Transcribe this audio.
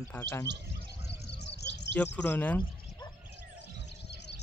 바간. 옆으로는.